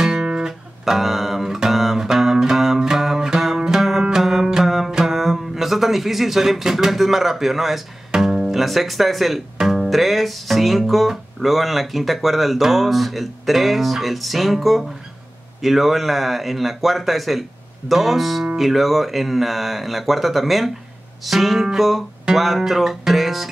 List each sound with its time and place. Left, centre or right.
0.0 s music: centre
4.9 s speech: centre
8.1 s speech: centre
9.6 s music: centre
22.3 s speech: centre
22.6 s music: centre